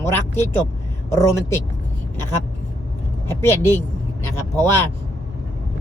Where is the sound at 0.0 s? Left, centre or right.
Centre.